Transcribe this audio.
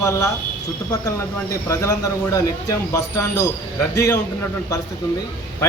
వల్ల చుట్టుపక్కల ఉన్నటువంటి ప్రజలందరూ కూడా నిత్యం బస్టాండు రద్దీగా ఉంటున్నటువంటి పరిస్థితి ఉంది.